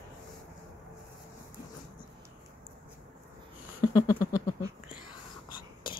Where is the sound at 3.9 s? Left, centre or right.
Centre.